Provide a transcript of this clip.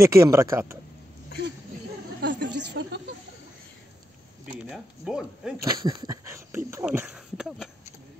E că e îmbrăcată. Bine, bun, încă. Păi bun, gata.